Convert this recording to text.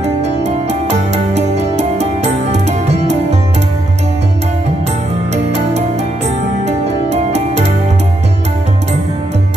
(no speech)